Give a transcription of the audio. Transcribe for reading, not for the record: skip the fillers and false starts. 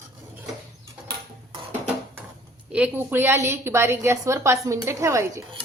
एक उकळी आली की बारीक गॅसवर 5 मिनिटं ठेवायचे.